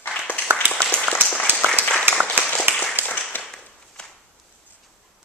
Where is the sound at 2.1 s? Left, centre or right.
Right.